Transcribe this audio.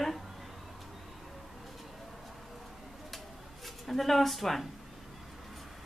And the last one.